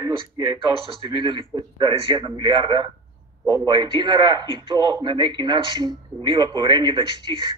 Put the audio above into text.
Vrednost je, kao što ste videli, 5,1 milijarda dinara i to na neki način uliva poverenje da će tih